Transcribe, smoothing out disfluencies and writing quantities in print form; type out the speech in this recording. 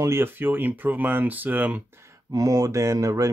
Only a few improvements more than Redmi.